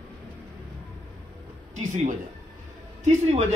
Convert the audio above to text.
तीसरी वजह।